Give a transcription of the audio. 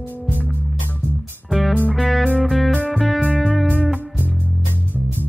(no speech)